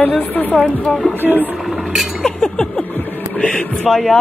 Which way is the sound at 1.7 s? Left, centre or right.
Centre.